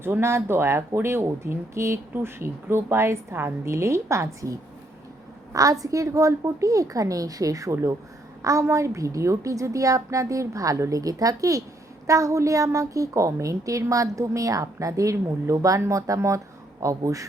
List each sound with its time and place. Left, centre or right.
0.0 s a woman's voice: right
5.5 s a woman's voice: right